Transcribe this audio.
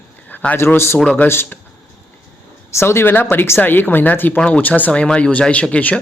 આજરોજ 16 ઓગસ્ટ. સૌથી વહેલા પરીક્ષા એક મહિનાથી પણ ઓછા સમયમાં યોજાઈ શકે છે.